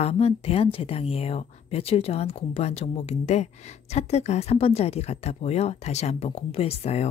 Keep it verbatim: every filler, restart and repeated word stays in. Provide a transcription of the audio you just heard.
다음은 대한제당이에요. 며칠 전 공부한 종목인데 차트가 삼 번 자리 같아 보여 다시 한번 공부했어요.